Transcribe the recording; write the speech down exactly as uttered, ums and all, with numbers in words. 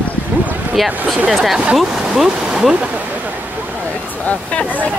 Yep, she does that. Boop, boop, boop.